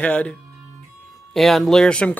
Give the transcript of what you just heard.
Ahead and layer some